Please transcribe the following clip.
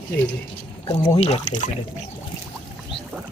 এই যে মহিষ একটা।